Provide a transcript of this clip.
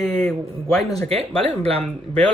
Guay, no sé qué, ¿vale? En plan, veo